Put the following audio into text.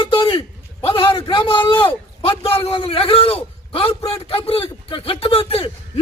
16 గ్రామాల్లో 1400 ఎకరాలు కార్పొరేట్ కంపెనీలకు కట్టబెట్టి.